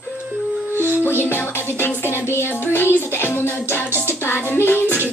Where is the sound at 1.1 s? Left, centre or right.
Left.